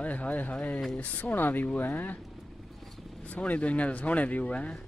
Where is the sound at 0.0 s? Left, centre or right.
Left.